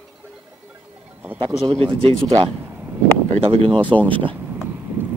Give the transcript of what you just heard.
А вот так уже выглядит 9 утра, когда выглянуло солнышко.